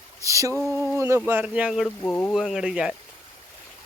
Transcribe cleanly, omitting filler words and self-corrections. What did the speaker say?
ഷൂന്ന് പറഞ്ഞ് അങ്ങോട്ട് പോവുക അങ്ങോട്ട് ഞാൻ.